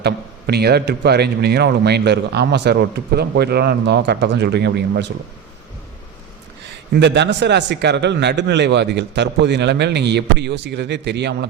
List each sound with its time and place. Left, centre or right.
0.0 s a man's voice: right
6.9 s a man's voice: right